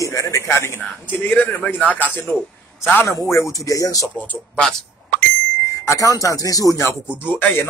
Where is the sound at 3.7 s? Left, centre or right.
Left.